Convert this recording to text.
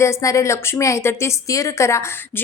असणारे लक्ष्मी आहे तर ती स्थिर करा. जी.